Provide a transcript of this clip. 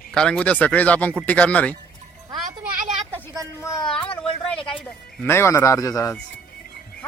कारण उद्या सकाळीच आपण कुट्टी करणार आहे. हा, तुम्ही आले आता शिकन, मग आम्हाला ओरडू राहिले का इथं? नाही होणार अर्जच आज.